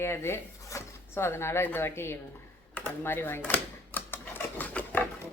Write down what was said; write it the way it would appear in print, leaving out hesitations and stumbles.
கிடையாது. ஸோ அதனால் இந்த வாட்டி அது மாதிரி வாங்கி.